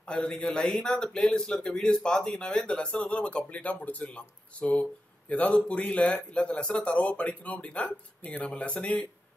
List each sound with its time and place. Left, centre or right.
0.0 s a man's voice: centre